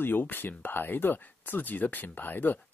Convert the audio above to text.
有品牌的自己的品牌的。